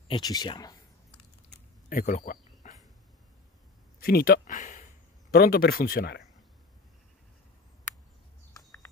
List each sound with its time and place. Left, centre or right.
0.1 s speech: centre
1.1 s a sound: left
4.0 s speech: left